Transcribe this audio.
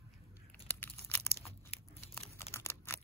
(no speech)